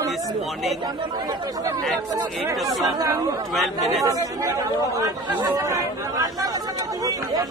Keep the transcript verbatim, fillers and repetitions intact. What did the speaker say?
This morning at eight o'clock twelve minutes.